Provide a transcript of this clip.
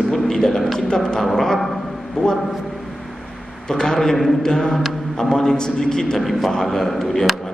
Di dalam kitab Taurat, buat perkara yang mudah, amal yang sedikit, tapi pahala tu dia.